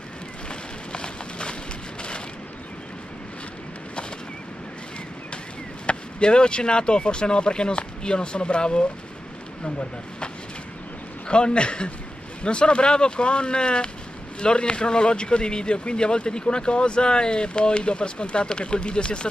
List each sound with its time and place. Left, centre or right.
0.5 s a sound: left
5.9 s speech: left
11.2 s speech: left